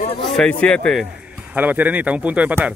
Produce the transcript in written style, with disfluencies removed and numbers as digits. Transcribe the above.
6-7. A la batiarenita, un punto de empatar.